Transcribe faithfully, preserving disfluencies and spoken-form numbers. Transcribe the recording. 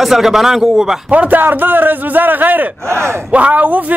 Fasalka bannaanka ugu bax. Horta ardada Ra'iisul Wasaare Khayre waxaa ugu.